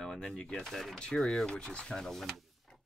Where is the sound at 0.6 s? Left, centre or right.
Centre.